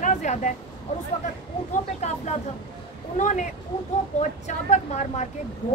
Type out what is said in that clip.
ज़्यादा है और उस वक्त ऊँटों पे काफिला था, उन्होंने ऊँटों को चाबक मार मार के।